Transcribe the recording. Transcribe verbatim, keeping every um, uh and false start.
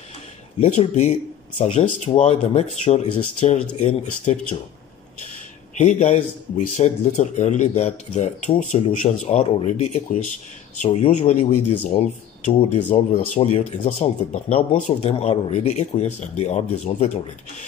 Letter B, suggest why the mixture is stirred in step two. Here, guys, we said little early that the two solutions are already aqueous, so usually we dissolve to dissolve the solute in the solvent, but now both of them are already aqueous and they are dissolved already.